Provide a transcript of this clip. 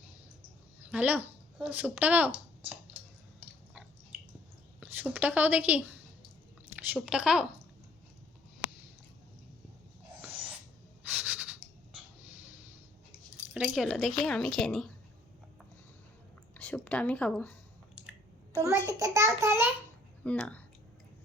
ভালো? স্যুপটা খাও, স্যুপটা খাও দেখি, স্যুপটা খাও। ওটা কি হলো দেখি, আমি খেয়ে নিই স্যুপটা, আমি খাবো। তোমার দিকে দাও তাহলে। না।